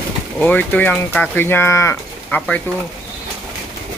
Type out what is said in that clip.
Oh, itu yang kakinya apa itu?